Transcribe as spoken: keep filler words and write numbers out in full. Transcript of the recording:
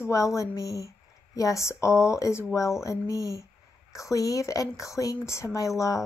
Well in me. Yes, all is well in me. Cleave and cling to my love.